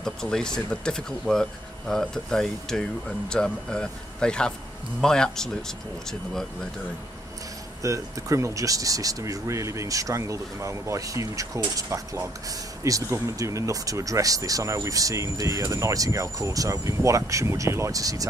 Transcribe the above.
The police in the difficult work that they do, and they have my absolute support in the work that they're doing. The criminal justice system is really being strangled at the moment by a huge courts backlog. Is the government doing enough to address this? I know we've seen the Nightingale courts opening. What action would you like to see